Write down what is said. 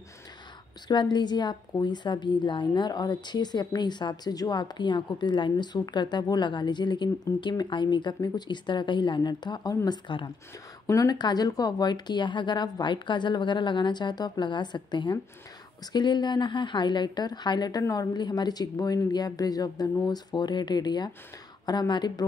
उसके बाद लीजिए आप कोई सा भी लाइनर और अच्छे से अपने हिसाब से जो आपकी आंखों पे लाइनर सूट करता है वो लगा लीजिए। लेकिन उनके आई मेकअप में कुछ इस तरह का ही लाइनर था। और मस्कारा, उन्होंने काजल को अवॉइड किया है। अगर आप वाइट काजल वगैरह लगाना चाहें तो आप लगा सकते हैं। उसके लिए लेना है highlighter. Highlighter normally हमारी cheekbone area, bridge of the nose, forehead area और हमारी ब्रो।